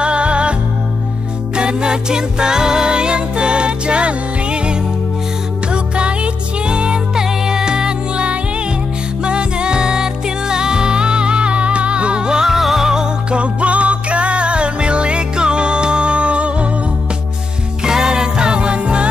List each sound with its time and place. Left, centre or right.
0.0 s music: right
13.4 s music: right
17.8 s music: centre